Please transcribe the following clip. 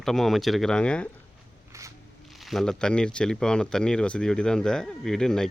தோட்டமும் அமைச்சிருக்கிறாங்க. நல்ல தண்ணீர், செழிப்பான தண்ணீர் வசதியோடு தான் இந்த வீடு.